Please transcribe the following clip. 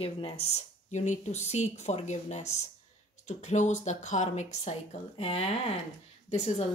Forgiveness. You need to seek forgiveness to close the karmic cycle. And this is a